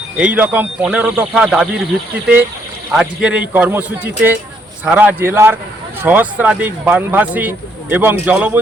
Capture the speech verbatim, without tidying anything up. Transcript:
এই রকম পনেরো দফা দাবির ভিত্তিতে আজকের এই কর্মসূচিতে সারা জেলার সহস্রাধিক বানভাসী এবং জলব।